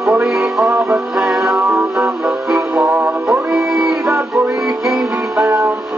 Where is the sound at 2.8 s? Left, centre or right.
Right.